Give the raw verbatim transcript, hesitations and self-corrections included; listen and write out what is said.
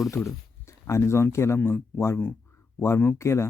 थोडं थोडं आणि जाऊन केला मग warm up. Warm up केला.